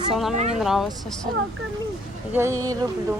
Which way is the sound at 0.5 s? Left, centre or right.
Centre.